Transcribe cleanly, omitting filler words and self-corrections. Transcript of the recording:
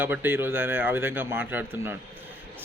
కాబట్టి ఈరోజు ఆయన ఆ విధంగా మాట్లాడుతున్నాడు.